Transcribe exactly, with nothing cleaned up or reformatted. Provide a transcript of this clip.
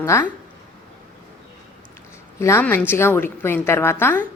ఇలా మంచిగా ఉడికిపోయిన తర్వాత.